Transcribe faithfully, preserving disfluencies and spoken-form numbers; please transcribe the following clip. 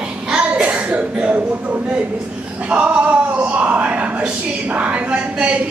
Hell if I don't know what your name is. Oh, I am a she-man. I may be.